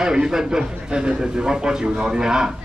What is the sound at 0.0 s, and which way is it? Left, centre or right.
Speech, centre.